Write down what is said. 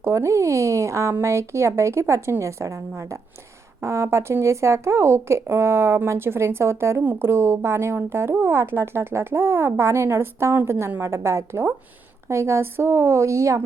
ఆ అమ్మాయికి అబ్బాయికి పరిచయం చేస్తాడనమాట. పరిచయం చేశాక ఓకే, మంచి ఫ్రెండ్స్ అవుతారు, ముగ్గురు బాగానే ఉంటారు. అట్లా అట్లా అట్లా అట్లా బాగానే నడుస్తూ ఉంటుంది అనమాట బ్యాక్లో. ఇక సో ఈ.